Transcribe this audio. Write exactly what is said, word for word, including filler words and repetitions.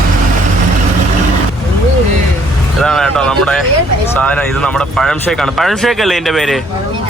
ഇതാണ് കേട്ടോ നമ്മുടെ സാധനം. ഇത് നമ്മുടെ പഴം ഷേക്കാണ്. പഴം ഷേക്ക് അല്ലേ ഇതിന്റെ പേര്?